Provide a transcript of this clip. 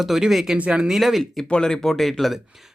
ഒരു വേക്കൻസിയാണ് നിലവിൽ ഇപ്പോൾ റിപ്പോർട്ട് ചെയ്തിട്ടുള്ളത്.